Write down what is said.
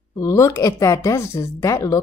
Look at that. Does that look